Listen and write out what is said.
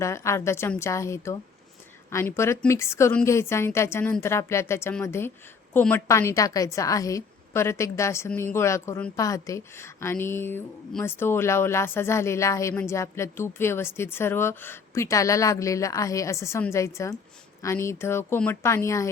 अर्धा चमचा आहे तो. आणि परत मिक्स करून घ्यायचं आणि त्याच्यानंतर आपल्या त्याच्यामध्ये कोमट पाणी टाकायचं आहे. परत एकदा असं मी गोळा करून पाहते आणि मस्त ओला ओला असा झालेला आहे, म्हणजे आपलं तूप व्यवस्थित सर्व पिठाला लागलेलं आहे असं समजायचं. आणि इथं कोमट पाणी आहे.